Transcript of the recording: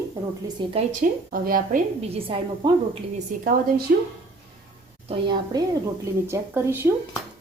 રોટલી શેકાઈ છે. હવે આપણે બીજી સાઈડમાં પણ રોટલીને શેકાવા દઈશું. તો અહીંયા આપણે રોટલીને ચેક કરીશું.